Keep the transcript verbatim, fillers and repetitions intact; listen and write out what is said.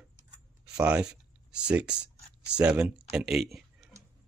five, six, seven, and eight.